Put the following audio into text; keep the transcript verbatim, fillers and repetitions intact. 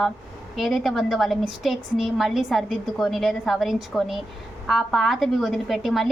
ఏదైతే ఉందో వాళ్ళ మిస్టేక్స్ని మళ్ళీ సరిదిద్దుకొని లేదా సవరించుకొని, ఆ పాతవి వదిలిపెట్టి మళ్ళీ.